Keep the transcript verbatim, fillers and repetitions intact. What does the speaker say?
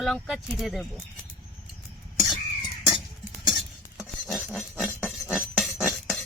লঙ্কা চিড়ে দেব।